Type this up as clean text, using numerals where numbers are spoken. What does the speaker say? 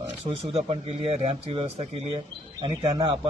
सोयीसुविधा पण केली आहे, रॅम्पची व्यवस्था केली आहे आणि त्यांना आपण.